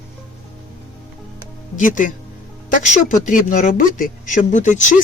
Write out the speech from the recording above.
Діти, так що потрібно робити, щоб бути чистим?